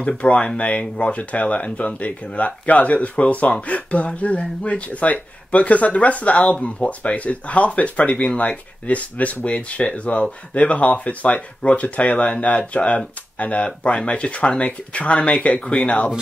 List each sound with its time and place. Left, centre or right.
0.3 s speech: left